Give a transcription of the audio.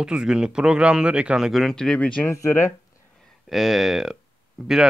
30 günlük programdır. Ekranda görüntüleyebileceğiniz üzere birer.